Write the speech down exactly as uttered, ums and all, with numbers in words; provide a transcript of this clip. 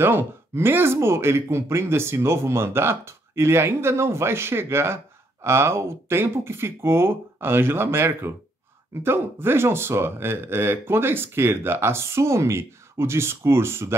Então, mesmo ele cumprindo esse novo mandato, ele ainda não vai chegar ao tempo que ficou a Angela Merkel. Então, vejam só, é, é, quando a esquerda assume o discurso da